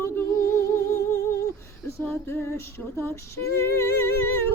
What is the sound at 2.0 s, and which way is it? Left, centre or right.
Female singing, left.